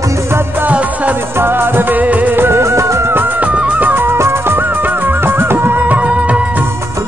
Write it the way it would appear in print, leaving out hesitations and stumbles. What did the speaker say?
سدا سرکار وے۔